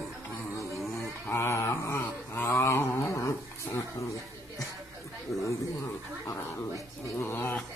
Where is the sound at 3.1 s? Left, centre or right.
Left.